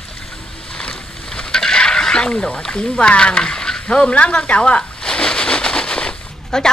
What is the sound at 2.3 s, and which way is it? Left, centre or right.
Speech, left.